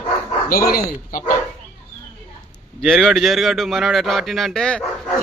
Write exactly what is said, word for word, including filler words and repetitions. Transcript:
లోపలికి కప్ప. జరగడు జరగడు. మనోడు ఎట్లా పట్టిండంటే.